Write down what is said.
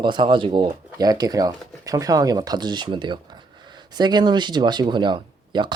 거 사가지고 얇게 그냥 평평하게만 다져주시면 돼요. 세게 누르시지 마시고 그냥.